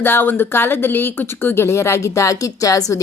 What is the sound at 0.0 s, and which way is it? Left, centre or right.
Speech, left.